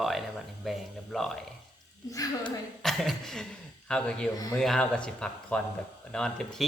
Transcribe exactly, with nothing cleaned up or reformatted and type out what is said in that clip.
ร้อยแล้วบัดนี้แบ่งเรียบร้อย โดย เฮาก็คิดว่ามื้อเฮาก็สิพักผ่อนแบบนอนเต็มที่.